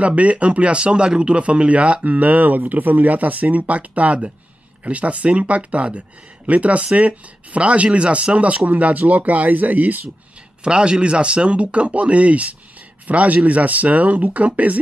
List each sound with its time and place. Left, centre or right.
0.0 s speech: right
10.6 s speech: right